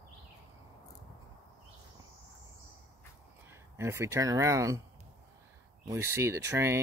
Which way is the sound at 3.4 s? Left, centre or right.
Centre.